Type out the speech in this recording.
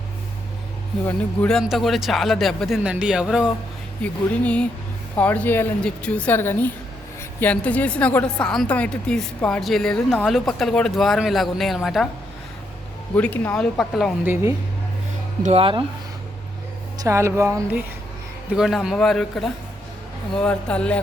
ఇవన్నీ గుడి అంతా కూడా చాలా దెబ్బతిందండి. ఎవరో ఈ గుడిని పాడు చేయాలని చెప్పి చూశారు, కానీ ఎంత చేసినా కూడా శాంతం అయితే తీసి పాడు చేయలేదు. నాలుగు పక్కల కూడా ద్వారం ఇలాగ ఉన్నాయన్నమాట. గుడికి నాలుగు పక్కల ఉంది ఇది ద్వారం, చాలా బాగుంది. ఇదిగోండి అమ్మవారు ఇక్కడ, అమ్మవారు తల.